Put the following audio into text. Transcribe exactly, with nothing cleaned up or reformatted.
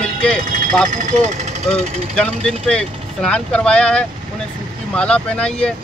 मिलके बापू को जन्मदिन पे स्नान करवाया है, उन्हें सूत की माला पहनाई है।